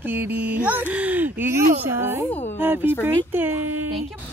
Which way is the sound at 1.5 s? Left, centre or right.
Right.